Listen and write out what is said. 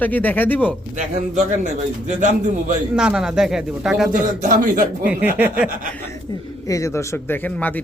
কি দেখাই দিব? দেখেন দরকার নাই ভাই, যে দাম দিব ভাই। না না না, দেখাই দিব, টাকা দিয়ে। কবুতরের দামই রাখবো না। এই যে দর্শক দেখেন মাদি।